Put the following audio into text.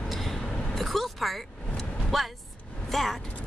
The coolest part was that.